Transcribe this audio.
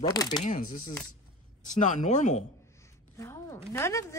Rubber bands. It's not normal. No, none of